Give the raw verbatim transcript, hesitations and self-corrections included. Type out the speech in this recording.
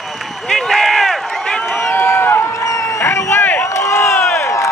Get there! Get there! That away!